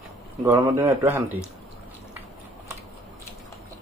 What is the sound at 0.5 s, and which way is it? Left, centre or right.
Speech, centre.